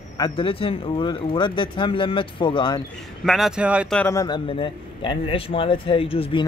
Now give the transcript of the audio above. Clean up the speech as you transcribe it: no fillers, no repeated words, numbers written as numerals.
عدلتهن وردت هم لمت فوقهن، معناتها هاي طيره ما مأمنه، يعني العش مالتها يجوز بيه.